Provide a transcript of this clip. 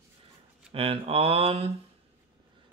And on.